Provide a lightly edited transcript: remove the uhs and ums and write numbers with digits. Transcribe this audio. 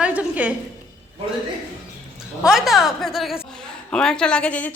একজনকে ওই তো ভেতরে গেছে। আমার একটা লাগেজ এই যে।